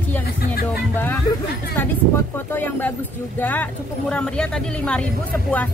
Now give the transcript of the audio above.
Yang isinya domba. Terus tadi spot foto yang bagus juga, cukup murah meriah tadi 5.000 sepuas.